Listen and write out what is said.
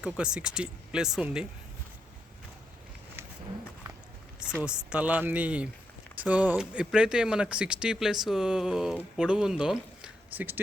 ఒక 60 ప్లస్ ఉంది. సో స్థలాన్ని, సో ఎప్పుడైతే మనకు 60 ప్లస్ పొడవు ఉందో 60.